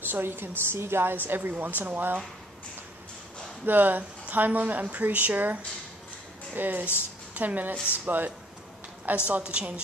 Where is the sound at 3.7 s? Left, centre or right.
Right.